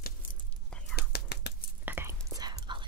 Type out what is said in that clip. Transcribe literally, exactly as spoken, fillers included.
There you are. Okay, so I'll